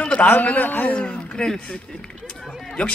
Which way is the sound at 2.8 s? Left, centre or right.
Left.